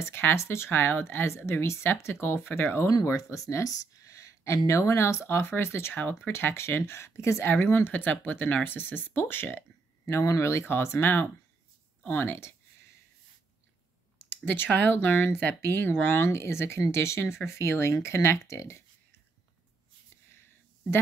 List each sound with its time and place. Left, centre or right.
0.0 s speech: left
2.9 s speech: left
5.9 s speech: left
6.3 s speech: left
10.0 s speech: left
14.1 s a sound: left
14.9 s speech: left